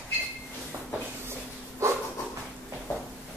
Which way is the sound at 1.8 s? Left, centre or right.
Right.